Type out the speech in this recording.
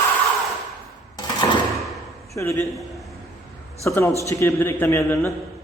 Şöyle bir satın alıcı çekilebilir eklem yerlerine.